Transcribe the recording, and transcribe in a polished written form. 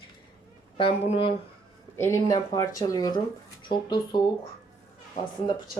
Ben bunu elimden parçalıyorum. Çok da soğuk. Aslında bıçak.